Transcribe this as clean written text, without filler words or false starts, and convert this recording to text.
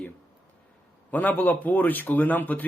Вона була поруч, коли нам потрібно.